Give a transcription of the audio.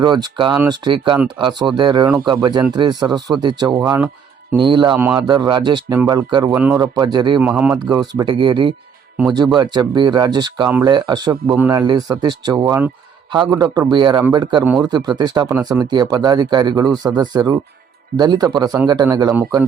ಫಿರೋಜ್ ಖಾನ್, ಶ್ರೀಕಾಂತ್ ಅಸೋದೆ, ರೇಣುಕಾ ಭಜಂತ್ರಿ, ಸರಸ್ವತಿ ಚೌಹಾಣ್, ನೀಲಾ ಮಾದರ್, ರಾಜೇಶ್ ನಿಂಬಾಳ್ಕರ್, ವನ್ನೂರಪ್ಪ ಜರಿ, ಮಹಮ್ಮದ್ ಗೌಸ್ ಬೆಟಗೇರಿ, ಮುಜಿಬಾ ಚಬ್ಬಿ, ರಾಜೇಶ್ ಕಾಂಬ್ಳೆ, ಅಶೋಕ್ ಬೊಮ್ಮನಹಳ್ಳಿ, ಸತೀಶ್ ಚೌಹಾಣ್ ಹಾಗೂ doctor BR Ambedkar ಮೂರ್ತಿ ಪ್ರತಿಷ್ಠಾಪನಾ ಸಮಿತಿಯ ಪದಾಧಿಕಾರಿಗಳು, ಸದಸ್ಯರು, ದಲಿತ ಪರ ಸಂಘಟನೆಗಳ ಮುಖಂಡರು.